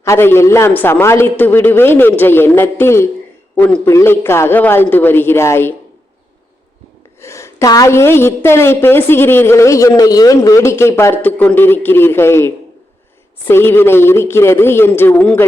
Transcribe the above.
அதையெல்லாம் சமாளித்து விடுவேன் என்ற எண்ணத்தில் உன் பிள்ளைக்காக வாழ்ந்து வருகிறாய். தாயே, இத்தனை பேசுகிறீர்களே, என்னை ஏன் வேடிக்கை பார்த்து கொண்டிருக்கிறீர்கள்? செய்வினை இருக்கிறது என்று உங்கள்